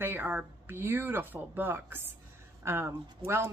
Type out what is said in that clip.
They are beautiful books, well